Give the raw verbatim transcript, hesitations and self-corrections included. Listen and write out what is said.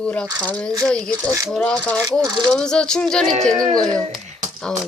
돌아가면서 이게 또 돌아가고 그러면서 충전이 되는 거예요. 아마.